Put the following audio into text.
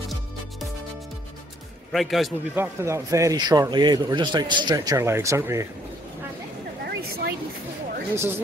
Right guys, we'll be back to that very shortly, eh? But we're just out to stretch our legs, aren't we? And this is a very slidey floor. This is